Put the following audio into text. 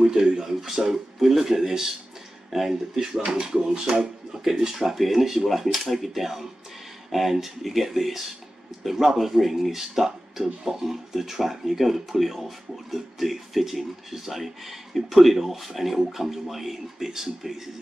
We do though, so we're looking at this and this rubber's gone. So I get this trap here, and this is what happens. You take it down and you get this. The rubber ring is stuck to the bottom of the trap, and you go to pull it off, or the fitting, I should say. You pull it off and it all comes away in bits and pieces.